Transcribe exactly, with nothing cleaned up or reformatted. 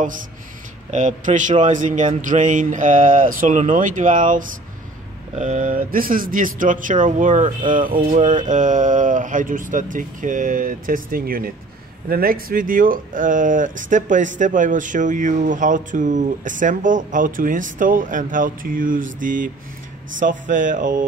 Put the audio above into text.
Uh, pressurizing and drain uh, solenoid valves. Uh, this is the structure of our, uh, our uh, hydrostatic uh, testing unit. In the next video, uh, step by step, I will show you how to assemble, how to install, and how to use the software or